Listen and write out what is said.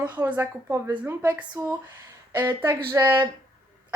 Haul zakupowy z Lumpeksu, także.